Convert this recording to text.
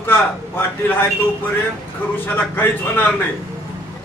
का पाटील आहे तोपर्यंत खरुशाला काहीच होणार नाही.